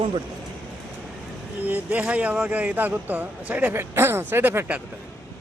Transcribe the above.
ಬಿಡ್ತಾರೆ. ಈ ದೇಹ ಯಾವಾಗ ಇದಾಗುತ್ತೋ ಸೈಡ್ ಎಫೆಕ್ಟ್ ಆಗುತ್ತೆ.